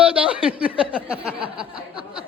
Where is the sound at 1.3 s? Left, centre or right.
Centre.